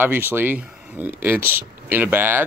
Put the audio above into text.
Obviously, it's in a bag.